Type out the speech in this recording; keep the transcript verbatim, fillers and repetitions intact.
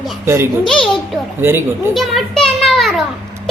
Very good. இங்க eight வரும். Very good. இங்க மட்டும் என்ன வரும்?